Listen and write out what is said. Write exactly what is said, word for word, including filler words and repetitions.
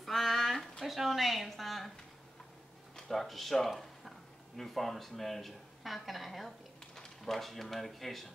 Fine. What's your name, son? Doctor Shaw, new pharmacy manager. How can I help you? Brought you your medication.